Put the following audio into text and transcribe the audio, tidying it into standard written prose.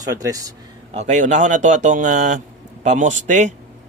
Swertres. Okay, unahon na to atong pamoste.